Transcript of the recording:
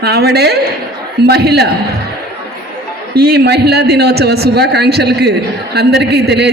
ఆవిడే మహిళ. ఈ మహిళా దినోత్సవ శుభాకాంక్షలకు అందరికీ.